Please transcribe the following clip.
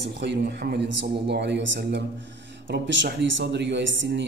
الخير محمد صلى الله عليه وسلم. رب اشرح لي صدري ويسر لي.